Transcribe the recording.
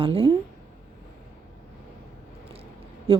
ఈ.